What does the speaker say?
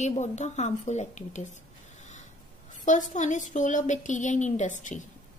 About the harmful activities. First one is role of bacteria in industry.